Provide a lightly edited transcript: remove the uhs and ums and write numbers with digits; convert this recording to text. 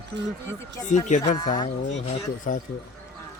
47 พรรษา โอ้ สาธุ สาธุ